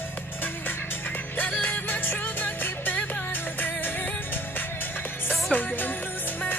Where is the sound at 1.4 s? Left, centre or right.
Left.